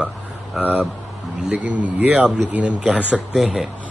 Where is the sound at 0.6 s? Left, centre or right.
Right.